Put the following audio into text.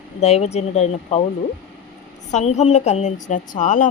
దైవజనుడైన పౌలు సంఘములకు అందించిన చాలా.